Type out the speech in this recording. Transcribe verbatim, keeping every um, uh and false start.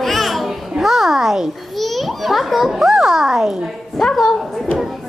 Hi. Paco. Hi. Paco.